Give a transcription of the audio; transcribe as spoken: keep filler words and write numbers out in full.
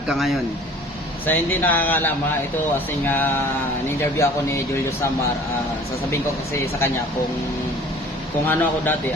Ka ngayon. Sa hindi nakakaalam ha, ito kasi nga uh, interview ako ni Julius Samar, ah, sasabihin ko kasi sa kanya kung kung ano ako dati.